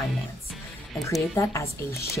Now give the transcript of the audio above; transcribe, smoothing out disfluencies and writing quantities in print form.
Finance and create that as a shape.